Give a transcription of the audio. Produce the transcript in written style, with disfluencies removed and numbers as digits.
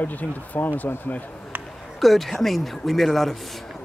How do you think the performance went tonight? Good. I mean, we made a lot of